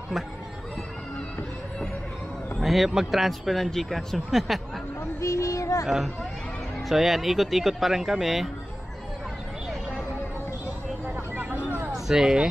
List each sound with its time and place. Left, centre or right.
2.6 s speech: centre
5.2 s speech: left
5.9 s speech: centre
11.3 s a sound: right
11.9 s speech: centre